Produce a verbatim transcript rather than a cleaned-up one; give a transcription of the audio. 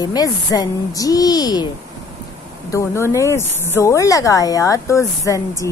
में जंजीर। दोनों ने जोर लगाया तो जंजीर।